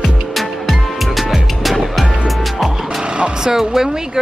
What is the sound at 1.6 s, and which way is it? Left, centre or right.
Music, centre.